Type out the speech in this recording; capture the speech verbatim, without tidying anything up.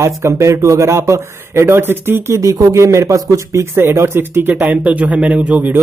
As compare to अगर आप एडॉट sixty की देखोगे, मेरे पास कुछ पिक्स है एडॉट सिक्सटी के टाइम पे जो है मैंने जो वीडियो।